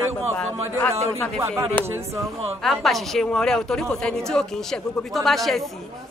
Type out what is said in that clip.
Á tẹ́ wọn sáfẹ́fẹ́ rere o, á pàṣìṣe wọn rẹ́ o, torí kò sẹ́ni tí ò kì í ṣẹ̀. Gbogbo ibi tó bá ṣẹ̀ sí.